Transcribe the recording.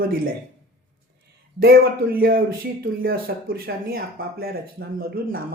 दिलंय. देवतुल्य, ऋषितुल्य सत्पुरुषांनी आपापल्या रचनांमधून.